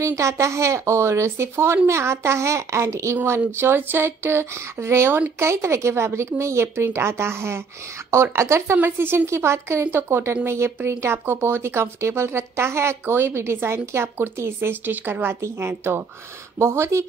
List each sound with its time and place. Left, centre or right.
0.0 s a woman's voice: right
3.3 s a woman's voice: right
8.8 s a woman's voice: right
15.4 s a woman's voice: right